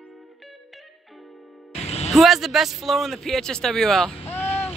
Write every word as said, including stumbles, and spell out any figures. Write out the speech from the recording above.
Who has the best flow in the P H S W L? Uh,